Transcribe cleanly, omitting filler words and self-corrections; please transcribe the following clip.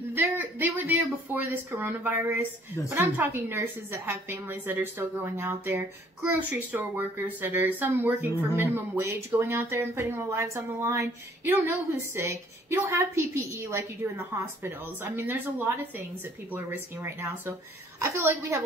They were there before this coronavirus, but I'm talking nurses that have families that are still going out there, grocery store workers that are some working for minimum wage going out there and putting their lives on the line. You don't know who's sick. You don't have PPE like you do in the hospitals. I mean, there's a lot of things that people are risking right now. So I feel like we have